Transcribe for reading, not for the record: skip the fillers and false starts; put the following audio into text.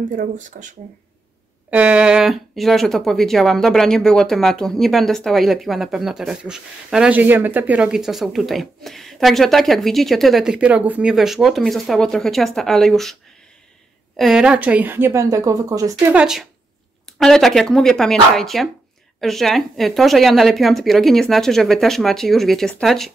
Pierogów z kaszą. Źle, że to powiedziałam. Dobra, nie było tematu. Nie będę stała i lepiła na pewno teraz już. Na razie jemy te pierogi, co są tutaj. Także tak jak widzicie, tyle tych pierogów mi wyszło. Tu mi zostało trochę ciasta, ale już raczej nie będę go wykorzystywać. Ale tak jak mówię, pamiętajcie, że to, że ja nalepiłam te pierogi, nie znaczy, że wy też macie już, wiecie, stać.